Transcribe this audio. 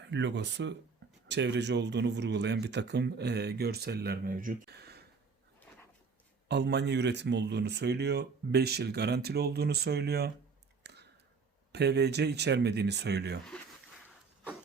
Logosu çevreci olduğunu vurgulayan bir takım görseller mevcut. Almanya üretimi olduğunu söylüyor. 5 yıl garantili olduğunu söylüyor. PVC içermediğini söylüyor.